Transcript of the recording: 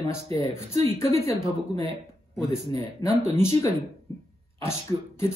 まして、普通1ヶ月やる打撲目をですね、なんと2週間に圧縮。鉄